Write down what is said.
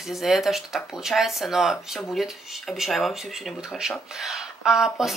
За это, что так получается, но все будет, обещаю вам, все сегодня будет хорошо. А после